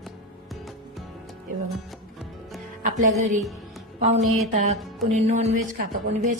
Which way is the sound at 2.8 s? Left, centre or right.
Right.